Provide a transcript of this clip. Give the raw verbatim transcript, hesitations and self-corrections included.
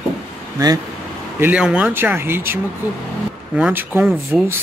Né? Ele é um antiarrítmico, um anticonvulsivante.